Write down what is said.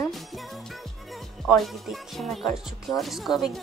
और ये देखिए मैं कर चुकी हूँ और इसको अब।